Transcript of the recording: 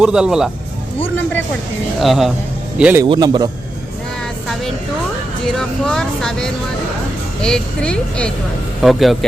ಊರ್ದಲ್ವಲ್ಲ? ಊರ್ ನಂಬರೇ ಕೊಡ್ತೀವಿ. ಹಾಂ, ಹೇಳಿ ಊರ್ ನಂಬರು. 7204718381. Okay.